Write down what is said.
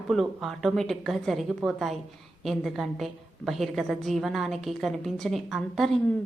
మార్పులు ఆటోమేటిక్గా జరిగిపోతాయి. ఎందుకంటే బహిర్గత జీవనానికి కనిపించని.